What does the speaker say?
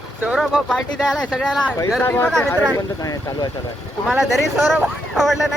सौरभ भाऊ पार्टी द्यायला सगळ्याला. गर्दी बघा मित्रांनो. बंद नाही, चालू आहे, चालू आहे. तुम्हाला जरी सौरभ आवडलं नाही.